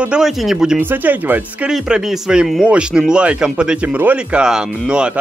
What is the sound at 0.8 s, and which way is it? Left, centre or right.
Speech, right.